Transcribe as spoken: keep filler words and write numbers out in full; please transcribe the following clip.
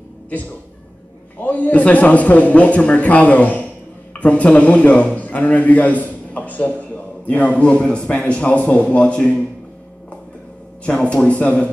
Disco. Oh yeah. This next song is called Walter Mercado from Telemundo. I don't know if you guys, Upset you know, grew up in a Spanish household watching Channel forty-seven.